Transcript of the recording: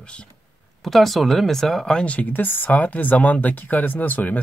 Bu tarz soruları mesela aynı şekilde saat ve zaman dakika arasında soruyor.